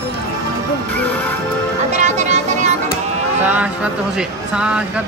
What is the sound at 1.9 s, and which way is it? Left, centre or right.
Music, right.